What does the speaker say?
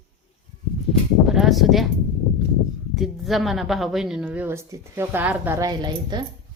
बरं असू द्या, ती जमाना भाऊ बहिणीनं व्यवस्थित. हो का, अर्धा राहिला इथं.